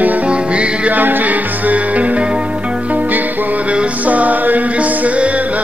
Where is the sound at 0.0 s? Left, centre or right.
Right.